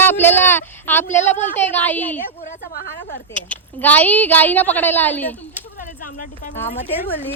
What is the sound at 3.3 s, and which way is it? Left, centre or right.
A woman's voice, centre.